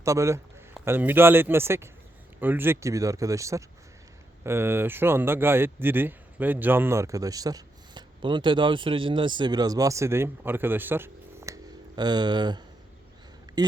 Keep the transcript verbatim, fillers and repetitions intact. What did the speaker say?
Hatta böyle hani müdahale etmesek ölecek gibiydi arkadaşlar. Ee, şu anda gayet diri ve canlı arkadaşlar. Bunun tedavi sürecinden size biraz bahsedeyim arkadaşlar. Ee,